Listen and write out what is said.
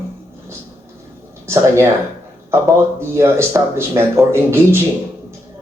Sa kanya about the establishment or engaging.